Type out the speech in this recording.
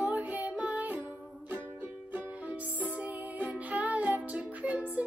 For him I owe. Sin had left a crimson.